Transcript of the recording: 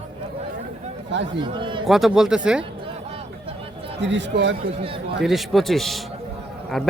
কত বলতেছে? 30 কয়, 25। 30-25। আর।